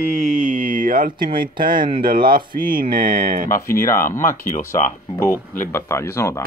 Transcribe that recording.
Ultimate End, la fine. Ma finirà? Ma chi lo sa? Boh, le battaglie sono tante.